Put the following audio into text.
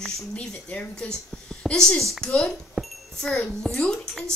Just leave it there because this is good for loot and